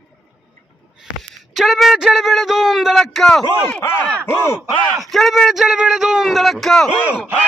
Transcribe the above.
चिड़बिड़ चिड़बिड़ धूम धड़क्का, चिड़बिड़ चिड़बिड़ धूम धड़क्का।